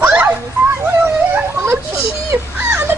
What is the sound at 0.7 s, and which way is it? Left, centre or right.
Speech, right.